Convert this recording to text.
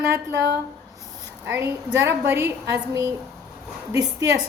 मनातलं आणि जरा बरी आज मी दिसती.